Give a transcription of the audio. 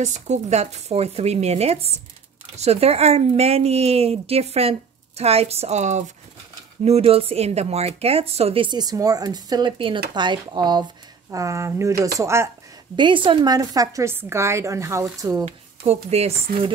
Just cook that for 3 minutes. So there are many different types of noodles in the market. So this is more on Filipino type of noodles. So based on manufacturer's guide on how to cook this noodle.